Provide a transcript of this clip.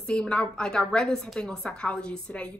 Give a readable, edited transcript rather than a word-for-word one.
And I read this, I think, on Psychology Today. You